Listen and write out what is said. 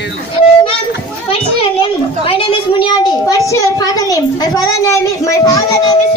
Ma'am, what's your name? My name is Muniandi. What's your father name? My father name is.